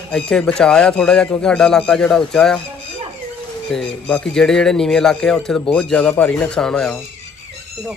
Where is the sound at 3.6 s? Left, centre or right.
Centre.